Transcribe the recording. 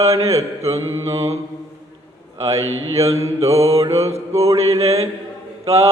എത്തുന്നു അയ്യന്തോട് സ്കൂളിലെ.